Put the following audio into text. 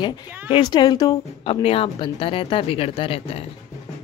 है। Hair style तो अपने आप बनता रहता है, बिगड़ता रहता है।